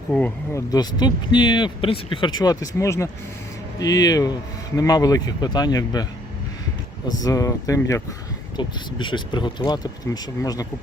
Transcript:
Доступні, в принципі, харчуватись можна і нема великих питань, якби, з тим, як тут собі щось приготувати, тому що можна купити.